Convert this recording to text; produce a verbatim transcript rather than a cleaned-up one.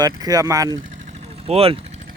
ดเครือมัน พูน